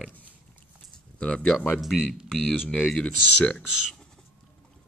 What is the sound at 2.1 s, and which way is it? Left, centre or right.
Speech, centre.